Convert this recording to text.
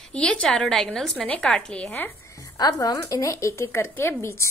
ये चारों डायगोनल्स मैंने काट लिए हैं। अब हम इन्हें एक एक करके बीच